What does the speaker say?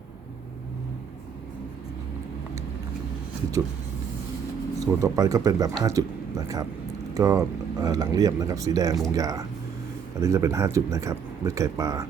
4 จุด ส่วนต่อไปก็เป็นแบบ 5 จุดนะครับ ก็หลังเรียบนะครับ สีแดงลงยา อันนี้จะเป็น 5 จุดนะครับ เม็ดไข่ปลา